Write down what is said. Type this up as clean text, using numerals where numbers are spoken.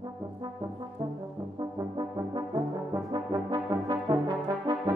(no speech)